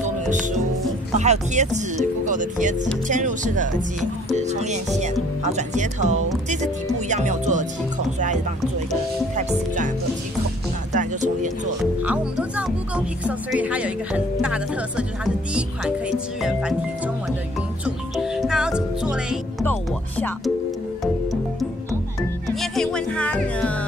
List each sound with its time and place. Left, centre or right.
1.1 s speech: right
9.3 s speech: right
10.9 s music: right
11.8 s speech: centre
17.8 s music: centre
20.2 s speech: centre
21.0 s music: centre
22.6 s speech: centre